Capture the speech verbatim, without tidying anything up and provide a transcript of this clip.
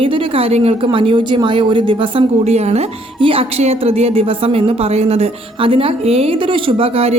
ഏതൊരു കാര്യങ്ങൾക്കും അനുയോജ്യമായ ഒരു ദിവസം കൂടിയാണ് ഈ അക്ഷയ തൃതീയ ദിവസം എന്ന് പറയുന്നത്. അതിനാൽ ഏതൊരു ശുഭകാര്യ